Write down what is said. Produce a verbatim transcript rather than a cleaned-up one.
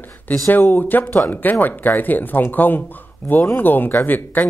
Thì Seoul chấp thuận kế hoạch cải thiện phòng không, vốn gồm cả việc canh.